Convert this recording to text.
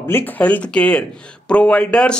Public health care providers.